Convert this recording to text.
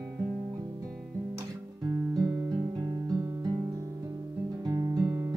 (no speech)